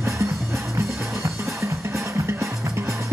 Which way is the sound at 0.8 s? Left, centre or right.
Right.